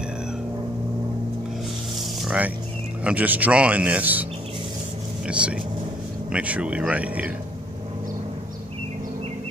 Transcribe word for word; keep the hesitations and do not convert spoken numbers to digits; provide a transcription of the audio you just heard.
Yeah. All right. I'm just drawing this. Let's see. Make sure we right here.